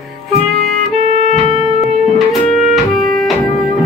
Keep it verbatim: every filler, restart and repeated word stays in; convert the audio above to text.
(no speech)